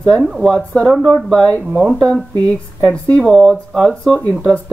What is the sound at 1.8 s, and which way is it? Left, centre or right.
Speech, centre.